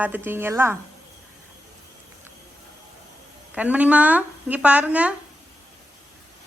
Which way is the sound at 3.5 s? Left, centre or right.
Centre.